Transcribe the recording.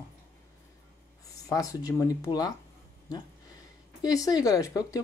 Fácil de manipular, né? E é isso aí, galera. Espero que tenham